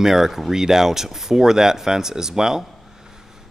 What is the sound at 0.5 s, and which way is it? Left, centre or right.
Speech, centre.